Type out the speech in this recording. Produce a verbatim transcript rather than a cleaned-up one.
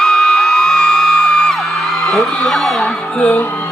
โอ้ดีมากเลยนะคือ